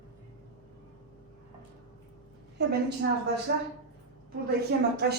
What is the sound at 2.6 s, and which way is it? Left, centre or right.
Speech, right.